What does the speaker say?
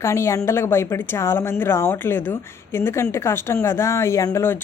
కానీ ఎండలకు భయపడి చాలామంది రావట్లేదు. ఎందుకంటే కష్టం కదా ఈ ఎండలో.